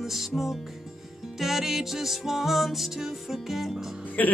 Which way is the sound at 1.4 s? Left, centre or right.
Centre.